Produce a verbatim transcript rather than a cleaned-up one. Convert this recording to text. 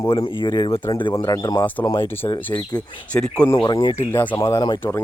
പോലും ഈ ഒരു എഴുപത്തിരണ്ട് ദിവസം രണ്ടര മാസത്തോളമായിട്ട് ശ- ശരിക്ക് ശരിക്കൊന്നും ഉറങ്ങിയിട്ടില്ല, സമാധാനമായിട്ട് ഉറങ്ങി.